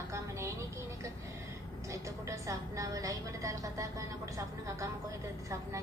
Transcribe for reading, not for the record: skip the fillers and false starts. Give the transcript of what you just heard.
අගම නෑනේ කියන එක. එතකොට සප්නාව ලයිව් වල දාලා කතා කරනකොට සප්නා අගම කොහෙද? සප්නා.